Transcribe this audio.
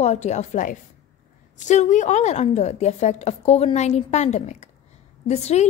Quality of life. Still, we all are under the effect of COVID-19 pandemic. The Sri